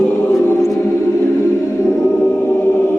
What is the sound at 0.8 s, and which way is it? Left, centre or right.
Music, left.